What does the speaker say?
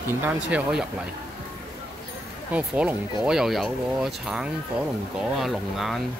電單車可以入嚟。嗰個火龍果又有喎，橙火龍果啊，龍眼。